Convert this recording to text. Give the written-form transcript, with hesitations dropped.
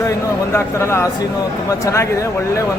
ಇನ್ನು ಒಂದಾಗ್ತಾರಲ್ಲ, ಆ ಸೀನು ತುಂಬ ಚೆನ್ನಾಗಿದೆ. ಒಳ್ಳೆ ಒಂದು.